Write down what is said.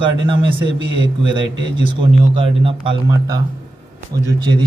कार्डिना में से भी एक वेराइटी है जिसको नियोकार्डिना पाल्माटा, वो जो चेरी